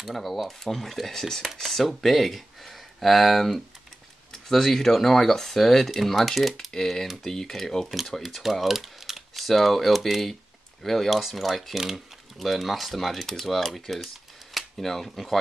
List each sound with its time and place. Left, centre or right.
0.1 s speech: centre
13.7 s a sound: centre
14.8 s speech: centre